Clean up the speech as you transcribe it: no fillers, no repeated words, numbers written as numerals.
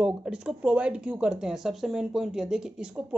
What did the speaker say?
इसको प्रोवाइड क्यों करते हैं, सबसे मेन पॉइंट ये देखिए, इसको।